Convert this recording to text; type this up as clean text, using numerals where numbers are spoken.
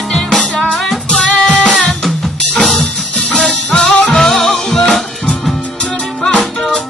Searched all over, couldn't find no.